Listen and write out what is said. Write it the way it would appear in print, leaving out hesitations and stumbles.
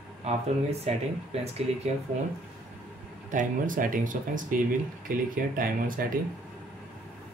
After guys setting, friends, click here phone timer setting. So friends, we will click here timer setting.